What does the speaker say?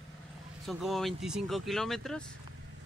Son como 25 kilómetros.